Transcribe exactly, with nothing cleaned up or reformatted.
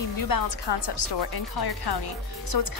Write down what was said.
New Balance concept store in Collier County, so it's